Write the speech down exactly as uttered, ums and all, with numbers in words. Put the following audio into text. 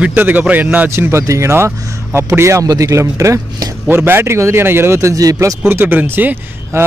விட்டதுக்கப்புறம் என்ன ஆச்சுன்னு பார்த்தீங்கன்னா அப்படியே ஐம்பது கிலோமீட்ரு. ஒரு பேட்டரிக்கு வந்துட்டு எனக்கு எழுபத்தஞ்சி ப்ளஸ் கொடுத்துட்டு இருந்துச்சு.